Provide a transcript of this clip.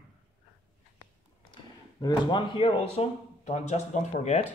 There is one here also, don't forget.